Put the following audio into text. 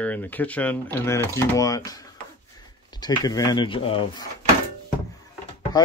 In the kitchen, and then if you want to take advantage of high